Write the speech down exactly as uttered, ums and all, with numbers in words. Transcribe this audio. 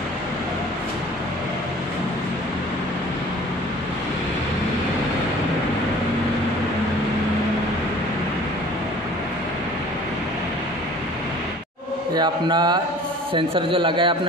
ये अपना सेंसर जो लगा है अपना।